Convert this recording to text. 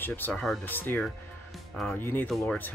Ships are hard to steer. You need the Lord's